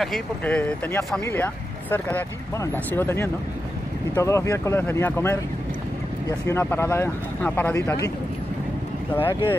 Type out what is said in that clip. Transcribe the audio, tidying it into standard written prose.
Aquí porque tenía familia cerca de aquí, bueno, la sigo teniendo, y todos los miércoles venía a comer y hacía una parada, una paradita aquí. La verdad que